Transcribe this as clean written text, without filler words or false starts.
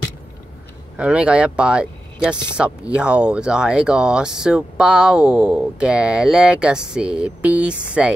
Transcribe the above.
咁呢個112號就係呢個 Subaru 嘅 Legacy B4。